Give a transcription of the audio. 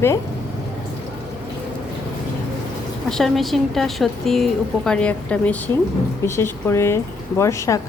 Washer মেশিনটা সত্যি উপকারী একটা মেশিন, বিশেষ করে বর্ষাকাল।